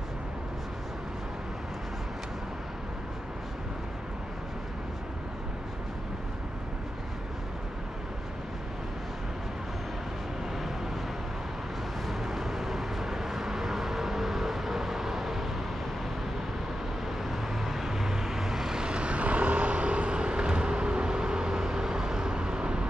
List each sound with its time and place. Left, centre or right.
12.1 s vehicle: centre
17.3 s vehicle: centre; by 22.8 s right